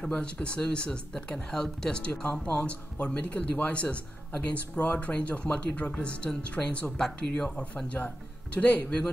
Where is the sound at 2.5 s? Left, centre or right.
Left.